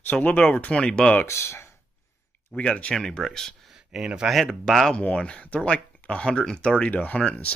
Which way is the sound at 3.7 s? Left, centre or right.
Centre.